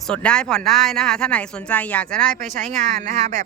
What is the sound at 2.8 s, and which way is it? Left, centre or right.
Speech, right.